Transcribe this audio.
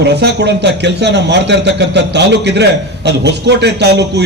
ರಸ ಕೊಡಂತ ಕೆಲಸನ ಮಾಡ್ತಾ ಇರ್ತಕ್ಕಂಥ ತಾಲೂಕಿದ್ರೆ ಅದು ಹೊಸಕೋಟೆ ತಾಲೂಕು.